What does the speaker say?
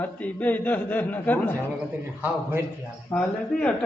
હતી બે 10 10 ના કરી. હવે કતરી હાવ ભરથી હાલે. હાલે બી.